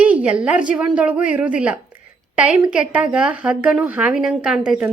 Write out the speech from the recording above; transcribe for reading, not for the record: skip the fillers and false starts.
ಎಲ್ಲರ ಜೀವನದೊಳಗೂ ಇರುವುದಿಲ್ಲ. ಟೈಮ್ ಕೆಟ್ಟಾಗ ಹಗ್ಗನು ಹಾವಿನಂಗೆ ಕಾಣ್ತೈತಂತ.